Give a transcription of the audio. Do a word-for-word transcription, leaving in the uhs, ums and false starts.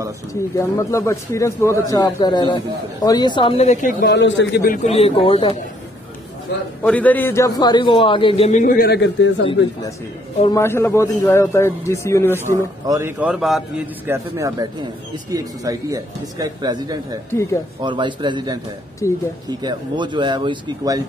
ठीक है, मतलब एक्सपीरियंस बहुत अच्छा आपका रह रहा है। और ये सामने देखिए इकबाल हॉस्टल की बिल्कुल ये कोर्ट है और इधर ही जब फारिग हो आगे गेमिंग वगैरह करते हैं सब कुछ और माशाल्लाह बहुत इंजॉय होता है जीसी यूनिवर्सिटी में। और एक और बात, ये जिस कैफे में आप बैठे हैं इसकी एक सोसाइटी है, इसका एक प्रेसिडेंट है, ठीक है, और वाइस प्रेसिडेंट है, ठीक है, ठीक है। वो जो है वो इसकी क्वालिटी।